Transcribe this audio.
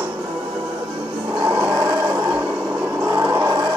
(no speech)